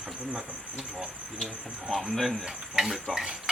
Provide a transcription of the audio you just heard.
คันเพิ่นมากับมันบอกกิน หอมเลยเนี่ยหอมใบตอง